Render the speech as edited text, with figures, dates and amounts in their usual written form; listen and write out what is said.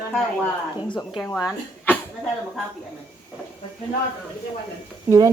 ข้าวหวาน แกงส้มแกงหวาน ไม่ใช่เรามาข้าวเปียกนะ อยู่ใน